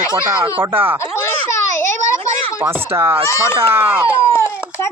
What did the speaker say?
কটা কটা? পাঁচটা, ছটা।